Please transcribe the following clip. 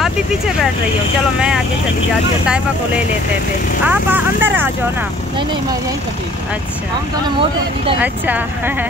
आप भी पीछे बैठ रही हो, चलो मैं आगे चली जाती हूँ, ताइबा को ले लेते हैं फिर। आप अंदर आ जाओ ना। नहीं नहीं, मैं यहीं पर। अच्छा। हम दोनों मोटर। अच्छा।